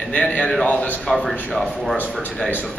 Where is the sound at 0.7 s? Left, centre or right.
Left.